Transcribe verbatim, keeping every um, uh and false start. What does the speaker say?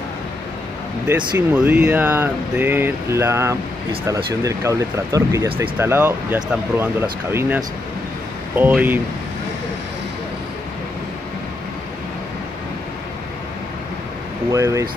Décimo día de la instalación del cable tractor, que ya está instalado, ya están probando las cabinas. Hoy jueves.